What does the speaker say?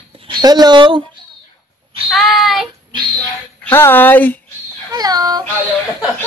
Hello! Hi! Hi! Hello!